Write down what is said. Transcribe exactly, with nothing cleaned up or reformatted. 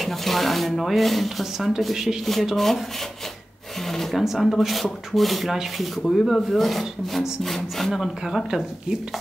Nochmal eine neue interessante Geschichte hier drauf. Eine ganz andere Struktur, die gleich viel gröber wird, dem Ganzen einen ganz anderen Charakter gibt.